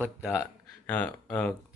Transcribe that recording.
Click that.